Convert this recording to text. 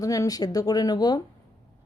আমি সেদ্ধ করে নেব।